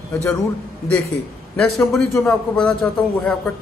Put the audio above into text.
जरूर देखें। Next company जो मैं आपको बताना चाहता हूँ वो है आपका।